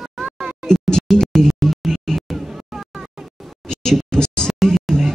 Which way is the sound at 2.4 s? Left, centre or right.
Centre.